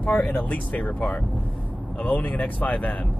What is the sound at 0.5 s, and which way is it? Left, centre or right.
Speech, left.